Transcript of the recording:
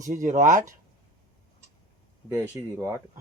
08. 8208.